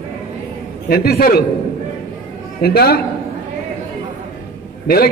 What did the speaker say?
ఎంత ఇస్తారు? ఎంత నెలకి?